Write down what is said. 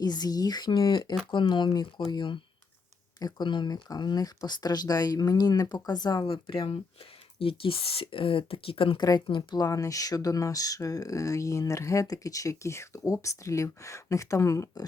Із їхньою економікою. Економіка в них постраждає. Мені не показали прям якісь такі конкретні плани щодо нашої енергетики чи якихось обстрілів. У них там.